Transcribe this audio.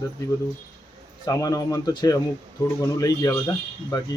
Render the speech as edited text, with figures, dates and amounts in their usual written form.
અંદરથી બધું સામાન વામાન તો છે, અમુક થોડું ઘણું લઈ ગયા બધા, બાકી.